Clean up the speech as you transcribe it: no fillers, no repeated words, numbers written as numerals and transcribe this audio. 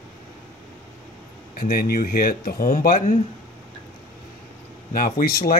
And then you hit the home button. Now if we select